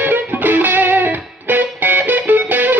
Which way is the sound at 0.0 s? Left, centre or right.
Right.